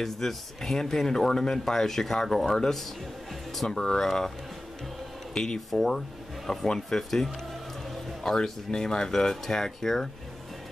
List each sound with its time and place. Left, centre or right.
0.0 s speech: centre
2.4 s speech: left
4.0 s speech: centre
5.3 s speech: left
5.7 s speech: centre
6.6 s speech: centre
7.0 s speech: centre
8.4 s speech: left